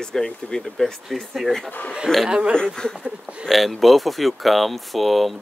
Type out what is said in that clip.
Is going to be the best this year. And both of you come from